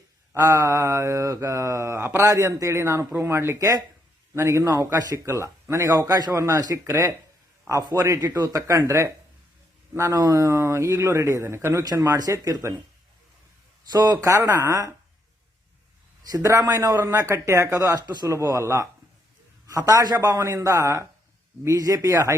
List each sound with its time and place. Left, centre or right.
0.3 s a man's voice: right
2.2 s a man's voice: right
5.1 s a man's voice: right
10.1 s a man's voice: right
13.9 s a man's voice: right
14.3 s a man's voice: right
16.3 s a man's voice: right
18.3 s a man's voice: right